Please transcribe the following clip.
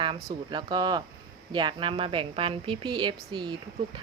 ามสูตรแล้วก็อยากนำมาแบ่งปันพี่ๆ FC ทุกๆ